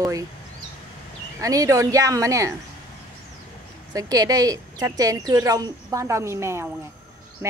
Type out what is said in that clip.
ย อันนี้โดนย่ำมะเนี่ย สังเกตได้ชัดเจนคือเราบ้านเรามีแมวไง